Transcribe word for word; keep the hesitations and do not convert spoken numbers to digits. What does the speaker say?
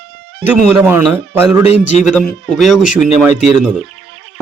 ഇതുമൂലമാണ് പലരുടെയും ജീവിതം ഉപയോഗശൂന്യമായി തീരുന്നത്.